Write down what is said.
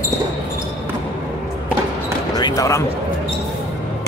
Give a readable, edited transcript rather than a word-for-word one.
Revienta Abraham.